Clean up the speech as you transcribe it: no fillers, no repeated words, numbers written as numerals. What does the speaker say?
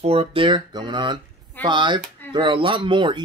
Four up there, going on. Five. There are a lot more.